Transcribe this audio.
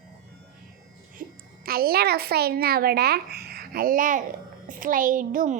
നല്ല രസമായിരുന്നു അവിടെ. നല്ല സ്ലൈഡും.